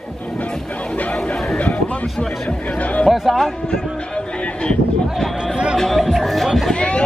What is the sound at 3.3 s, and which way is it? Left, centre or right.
Speech, centre.